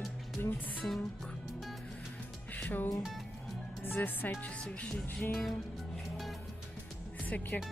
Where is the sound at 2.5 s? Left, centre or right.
Left.